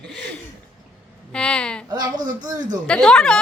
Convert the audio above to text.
হ্যাঁ। আরে আমাকে ধরতে দিবি তো। তা ধরো।